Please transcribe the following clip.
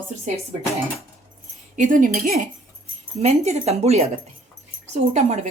ಮೊಸರು ಸೇರಿಸ್ಬಿಟ್ರೆ ಇದು ನಿಮಗೆ ಮೆಂತ್ಯದ ತಂಬುಳಿ ಆಗುತ್ತೆ. ಸೊ ಊಟ ಮಾಡಬೇಕು.